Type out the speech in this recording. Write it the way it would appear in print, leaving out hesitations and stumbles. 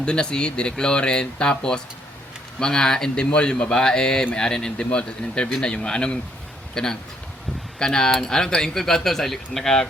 Doon na si Direk Lauren, tapos mga Endemol, yung babae, may-ari ng Endemol, tapos in-interview na yung mga anong kanang anong to, ingkod ko to sa naka.